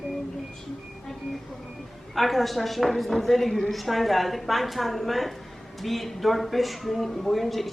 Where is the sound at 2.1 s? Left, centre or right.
Centre.